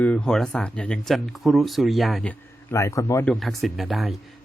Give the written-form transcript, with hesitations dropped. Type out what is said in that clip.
โหราศาสตร์เนี่ยอย่างจันทร์คุรุสุริยาเนี่ยหลายคนบอกว่าดวงทักษิณนะได้